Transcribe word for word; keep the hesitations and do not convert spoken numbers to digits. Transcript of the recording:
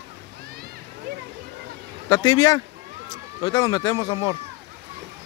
¿Está tibia? Ahorita nos metemos, amor.